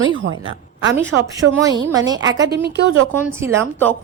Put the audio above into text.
হয় না। আমি সবসময়ই মানে একাডেমিকেও যখন ছিলাম তখন।